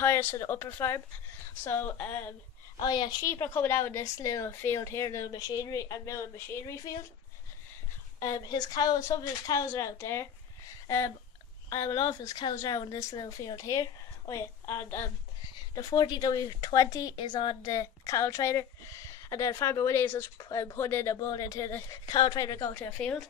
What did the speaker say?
Tires to the upper farm. So, oh yeah, sheep are coming out in this little field here, little machinery and little machinery field. His cows, some of his cows are out there. A lot of his cows are out in this little field here. Oh yeah, and the 40W20 is on the cattle trader, and then Farmer Williams is putting in a bull into the cattle trader go to a field.